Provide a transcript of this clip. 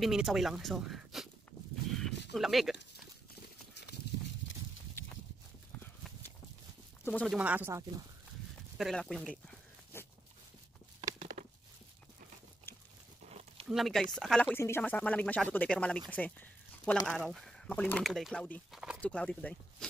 Minutes away lang. So, ang lamig. Sumusunod yung mga aso sa akin. Oh. Pero ila-lock ko yung gate. Ang lamig, guys. Akala ko is hindi siya malamig masyado today, pero malamig kasi walang araw. Makulimlim today. Cloudy. Too cloudy today.